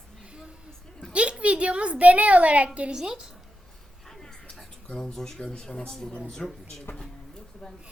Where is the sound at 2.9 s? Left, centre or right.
Centre.